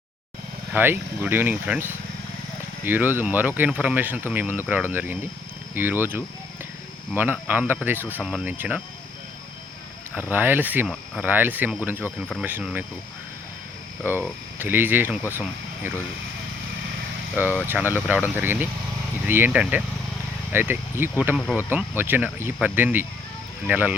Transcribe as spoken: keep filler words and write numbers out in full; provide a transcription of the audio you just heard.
Hi, good evening friends. ఈరోజు మరొక ఇన్ఫర్మేషన్తో మీ ముందుకు రావడం జరిగింది. ఈరోజు మన ఆంధ్రప్రదేశ్కు సంబంధించిన రాయలసీమ రాయలసీమ గురించి ఒక ఇన్ఫర్మేషన్ మీకు ఆ, తెలియజేయడం కోసం ఈరోజు ఆ, ఛానల్లోకి రావడం జరిగింది. ఇది ఏంటంటే, అయితే ఈ కూటమి ప్రభుత్వం వచ్చిన ఈ పద్దెనిమిది నెలల్లో.